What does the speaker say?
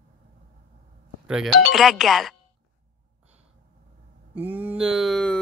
Reggel. Reggel. No.